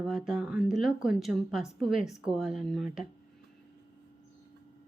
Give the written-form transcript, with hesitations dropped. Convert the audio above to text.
తర్వాత అందులో కొంచెం పసుపు వేసుకోవాలన్నమాట.